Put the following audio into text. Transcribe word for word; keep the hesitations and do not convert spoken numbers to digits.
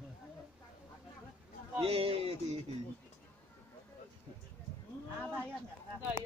Ей!